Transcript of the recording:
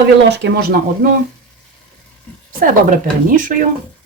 Ложки, можна одну. Все добре перемішую.